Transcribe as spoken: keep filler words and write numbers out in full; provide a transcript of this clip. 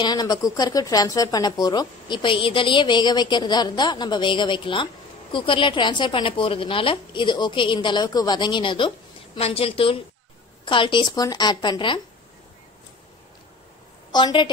ஏன்னா நம்ம குக்கருக்கு ட்ரான்ஸ்ஃபர் பண்ண போகிறோம். இப்போ இதிலேயே வேக வைக்கிறதா இருந்தால் நம்ம வேக வைக்கலாம். குக்கரில் ட்ரான்ஸ்ஃபர் பண்ண போகிறதுனால இது ஓகே. இந்த அளவுக்கு வதங்கினதும் மஞ்சள் தூள் கால் டீஸ்பூன் ஆட் பண்ணுறேன். ஒன்றரை.